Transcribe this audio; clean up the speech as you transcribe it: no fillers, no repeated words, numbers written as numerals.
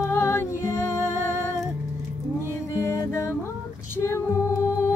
Неведомо к чему.